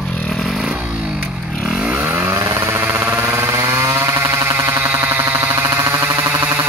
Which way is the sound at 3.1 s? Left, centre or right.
Right.